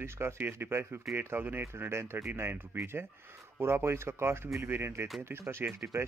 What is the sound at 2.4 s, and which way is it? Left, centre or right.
Speech, right.